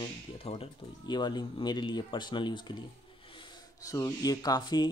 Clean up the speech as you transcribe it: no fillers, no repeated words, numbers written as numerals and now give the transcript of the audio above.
दिया था ऑर्डर, तो ये वाली मेरे लिए पर्सनल यूज़ के लिए। सो ये काफ़ी।